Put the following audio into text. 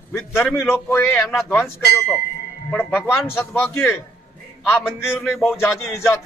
વિધર્મી લોકોએ એમના ધ્વંસ કર્યો હતો, પણ ભગવાન સદભાગ્યે આ મંદિરની બહુ જાજી ઈજા.